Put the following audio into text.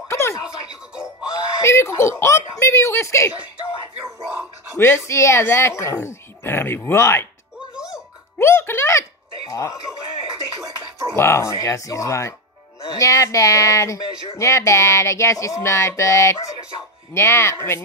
Come on. Sounds like you could go up. Maybe you could go up. Maybe you can escape. Just do it. If you're wrong. We'll see how that goes. He better be right. Oh, look. Look at that. They found a way. Thank you, Eggman, for Wow, I guess he's right. Not bad. Not bad. I guess you're smart, but... Nah.